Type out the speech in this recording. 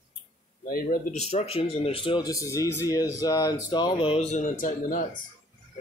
Now you read the instructions, and they're still just as easy as install those and then tighten the nuts.